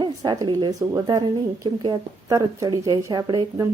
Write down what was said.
સાતડી લેશું, વધારે નહીં, કેમ કે આ તરત ચડી જાય છે. આપણે એકદમ.